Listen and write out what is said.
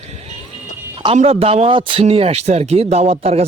আমরা দাওয়াত নিয়ে আসছে আর কি, দাওয়াত তার কাছে।